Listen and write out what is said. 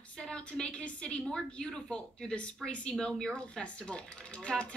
Set out to make his city more beautiful through the Spracy Mo Mural Festival. Top